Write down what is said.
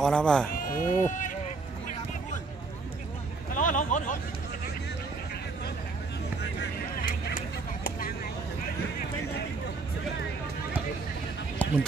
ណាស់បាទអូ។